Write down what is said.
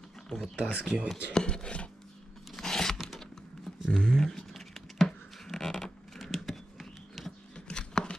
Вытаскивать.